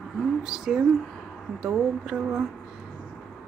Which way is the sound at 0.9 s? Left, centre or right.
Centre.